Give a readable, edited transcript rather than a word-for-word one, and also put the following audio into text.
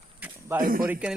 ভাই পরীক্ষা।